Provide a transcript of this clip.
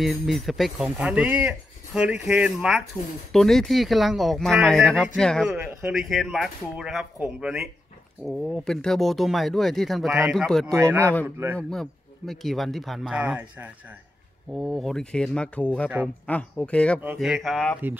มีสเปคของ อันนี้ Hurricane Mark II ตัวนี้ที่กำลังออกมาใหม่นะครับเนี่ยครับ Hurricane Mark II นะครับโข่งตัวนี้ โอ้เป็นเทอร์โบตัวใหม่ด้วยที่ท่านประธานเพิ่งเปิดตัวเมื่อไม่กี่วันที่ผ่านมาเนาะ ใช่ใช่ใช่ โอ้ Hurricane Mark II ครับผมอ้าวโอเคครับ โอเคครับ ทีม